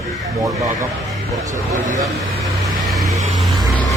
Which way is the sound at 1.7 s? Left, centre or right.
Right.